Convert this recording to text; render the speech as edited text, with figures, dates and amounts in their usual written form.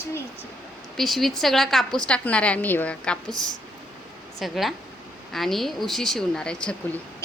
पिशवीत सगळा कापूस टाकणार आहे आम्ही. हे बघा, कापूस सगळा आणि उशी शिवणार आहे छकुली.